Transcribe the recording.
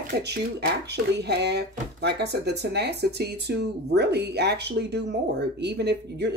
That you actually have, like I said, the tenacity to really actually do more. Even if